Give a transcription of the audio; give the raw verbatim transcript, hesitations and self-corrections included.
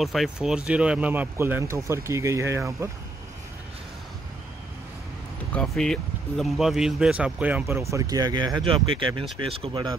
Four five four zero M M आपको length offer की गई है यहाँ पर। तो काफ़ी लंबा व्हील बेस आपको यहाँ पर ऑफ़र किया गया है जो आपके कैबिन स्पेस को बढ़ा।